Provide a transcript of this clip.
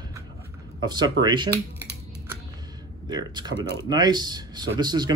of separation. There, it's coming out nice. So this is going